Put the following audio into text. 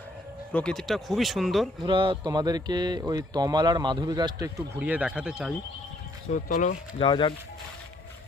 প্রকৃতিটা খুবই সুন্দর। বন্ধুরা, তোমাদেরকে ওই তমাল আর মাধবী গাছটা একটু ঘুরিয়ে দেখাতে চাই। সো চলো যাওয়া যাক।